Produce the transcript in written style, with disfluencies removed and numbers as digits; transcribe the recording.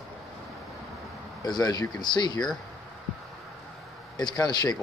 Is, as you can see here, it's kind of shaped